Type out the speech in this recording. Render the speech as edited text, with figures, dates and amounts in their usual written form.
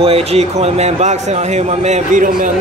AG Cornerman Boxing. I'm here with my man Vito.